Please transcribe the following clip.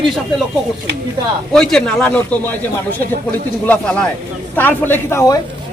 জিনিস আপনি লক্ষ্য করছেন, ওই যে নালা নর্দমায় যে মানুষের যে পলিথিন গুলা ফালায়, তার ফলে কিতা হয়?